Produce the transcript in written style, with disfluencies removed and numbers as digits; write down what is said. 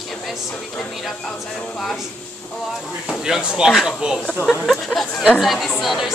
Campus, so we could meet up outside of class a lot. The unsquashed a bull. Inside these cylinders.